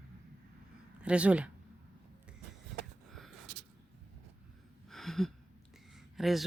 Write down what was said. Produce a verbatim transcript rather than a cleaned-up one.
Рижуля. Рижуля.